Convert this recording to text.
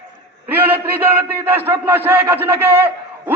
প্রিয় নেত্রী, জননেত্রী, দেশরত্ন শেখ হাসিনাকে।